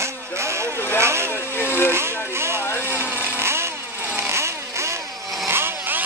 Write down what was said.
John Holton's out with us using the U95.